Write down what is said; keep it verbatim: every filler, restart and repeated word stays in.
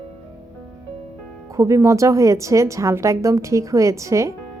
খুবই মজা হয়েছে, ঝালটা একদম ঠিক হয়েছে।